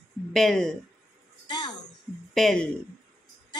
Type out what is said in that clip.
Bell. Bell. Bell.